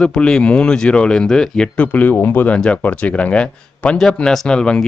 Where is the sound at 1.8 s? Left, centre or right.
Left.